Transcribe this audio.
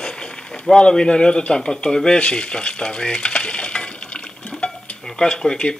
Valmiina, niin otetaanpa toi vesi tosta vekki. No kaskuja.